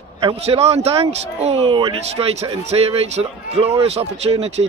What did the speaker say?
Helps it on, Danks. Oh, and it's straight at Ntiri. It's a glorious opportunity